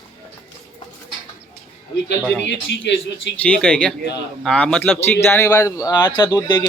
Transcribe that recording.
अभी कल जनी है, चीक है इसमें, चीक. चीक है क्या? हाँ, मतलब चीक जाने के बाद अच्छा दूध देगी.